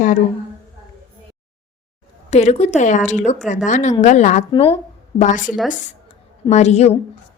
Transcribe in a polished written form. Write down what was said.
పెరుగు తయారీలో ప్రధానంగా లాక్టోబాసిల్లస్ మరియు.